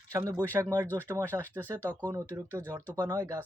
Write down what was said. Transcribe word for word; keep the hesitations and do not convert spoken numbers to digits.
সামনে বৈশাখ মাস, জ্যৈষ্ঠ মাস আসতেছে, তখন অতিরিক্ত ঝড় তুফান হয়, গাছ।